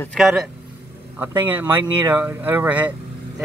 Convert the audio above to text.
It's got it. I think it might need an overhead.